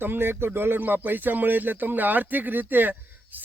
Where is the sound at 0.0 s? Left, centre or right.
Right.